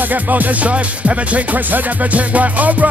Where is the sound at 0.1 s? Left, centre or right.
Right.